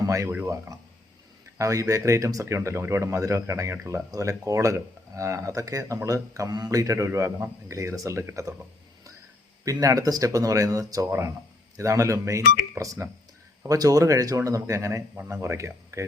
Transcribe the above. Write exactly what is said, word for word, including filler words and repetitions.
ഒഴിവാക്കണം. ആ ഈ ബേക്കറി ഐറ്റംസ് ഒക്കെ ഉണ്ടല്ലോ, ഒരുപാട് മധുരമൊക്കെ അടങ്ങിയിട്ടുള്ള, അതുപോലെ കോളകൾ, അതൊക്കെ നമ്മൾ കംപ്ലീറ്റ് ആയിട്ട് ഒഴിവാക്കണം, എങ്കിലേ ഈ റിസൾട്ട് കിട്ടത്തുള്ളൂ. പിന്നെ അടുത്ത സ്റ്റെപ്പ് എന്ന് പറയുന്നത് ചോറാണ്. ഇതാണല്ലോ മെയിൻ പ്രശ്നം. അപ്പോൾ ചോറ് കഴിച്ചുകൊണ്ട് നമുക്ക് എങ്ങനെ വണ്ണം കുറയ്ക്കാം? ഓക്കെ.